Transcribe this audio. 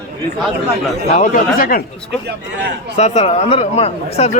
Okay, ఒక second sir. Sir, అందరూ అమ్మా, ఒకసారి.